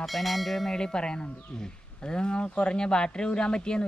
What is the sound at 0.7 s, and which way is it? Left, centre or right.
Speech, centre.